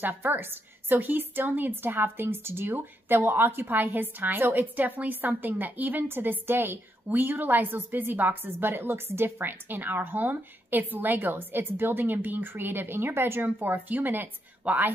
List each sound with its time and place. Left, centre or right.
0.0 s a woman's voice: right